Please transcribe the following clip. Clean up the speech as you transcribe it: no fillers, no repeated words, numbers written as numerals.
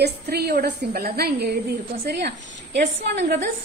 S3யோட simple அதான் இங்க எழுதி இருக்கோம், சரியா? S1ங்கிறது.